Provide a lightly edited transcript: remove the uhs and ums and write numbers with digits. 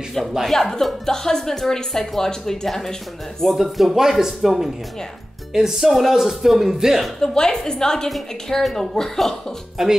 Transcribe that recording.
For life. Yeah, but the husband's already psychologically damaged from this. Well, the wife is filming him. Yeah. And someone else is filming them. The wife is not giving a care in the world.